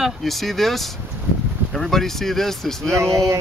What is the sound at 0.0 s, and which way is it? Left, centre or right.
Speech, centre.